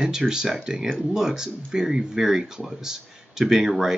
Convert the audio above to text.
Intersecting. It looks very, very close to being a right